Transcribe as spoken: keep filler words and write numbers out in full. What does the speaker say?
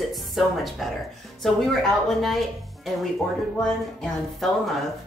It's so much better. So we were out one night and we ordered one and fell in love.